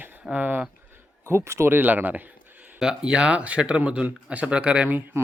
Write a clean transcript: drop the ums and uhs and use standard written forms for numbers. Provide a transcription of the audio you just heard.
खूप स्टोरेज लागणार आहे. या शटरमधून अशा प्रकारे आम्ही.